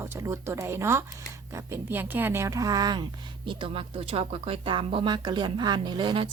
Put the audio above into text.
จะหลุดตัวใดเนาะก็เป็นเพียงแค่แนวทาง มีตัวมักตัวชอบก็ค่อยตามบ่มักก็เลื่อนผ่านได้เลยนะ